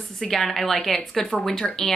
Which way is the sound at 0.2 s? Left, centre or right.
Centre.